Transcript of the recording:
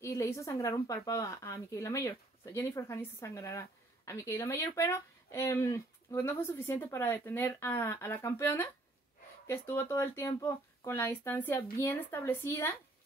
Y le hizo sangrar un párpado a Mikaela Mayer. O sea, Jennifer Han hizo sangrar a Mikaela Mayer, pero pues no fue suficiente para detener a la campeona, que estuvo todo el tiempo con la distancia bien establecida.